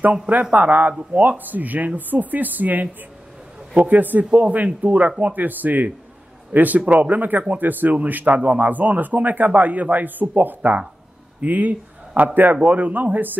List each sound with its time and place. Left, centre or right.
0.3 s a man's voice: right
1.4 s a man's voice: right
4.3 s a man's voice: right